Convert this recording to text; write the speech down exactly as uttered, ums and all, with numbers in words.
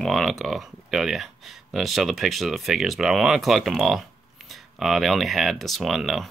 Want to go? Oh yeah, I'm gonna show the pictures of the figures, but I want to collect them all. Uh, they only had this one though.